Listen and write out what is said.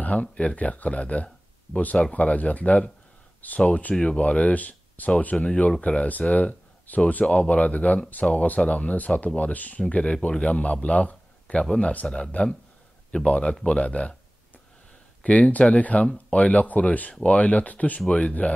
Ham erkak qiladi. Bu sarf xarajatlar sovchi yuborish, sovchini yo'l kirasi, sovchi olib boradigan sovg'a salomni sotib olish uchun kerak bo'lgan mablag' kabi narsalardan iborat bo'ladi. Keyinchalik ham oila qurish va oila tutish bo'yicha.